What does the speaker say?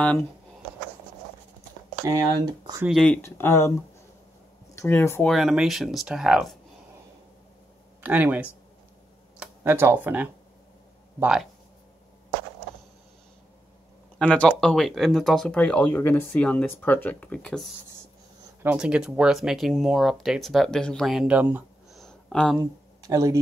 And create 3 or 4 animations to have. Anyways, that's all for now. Bye. And that's all. Oh wait, and that's also probably all you're going to see on this project, because I don't think it's worth making more updates about this random LED.